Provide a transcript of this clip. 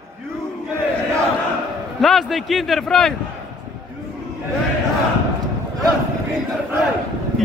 Jugendamt! Lass die Kinder frei! Jugendamt! Lass die Kinder frei!